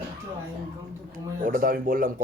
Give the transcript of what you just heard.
ওটা তো আমি বললাম।